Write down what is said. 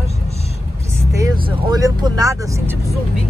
Gente. Tristeza. Olhando por nada, assim, tipo zumbi.